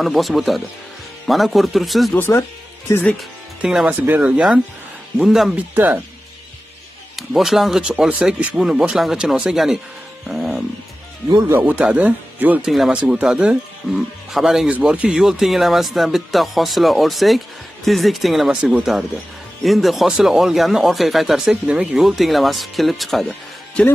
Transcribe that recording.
Bosib o'tadi. Mana ko'rib turibsiz, do'stlar, tezlik tenglamasi berilgan. Bundan bitta boshlang'ich olsak, ushbuni boshlang'ichini olsak, ya'ni yo'lga o'tadi, yo'l tenglamasiga o'tadi. Xabaringiz borki, yo'l tenglamasidan bitta hosila olsak, tezlik tenglamasiga o'tardi. Endi hosila olganni orqaga qaytarsak, demak, yo'l tenglamasi kelib chiqadi. Keling.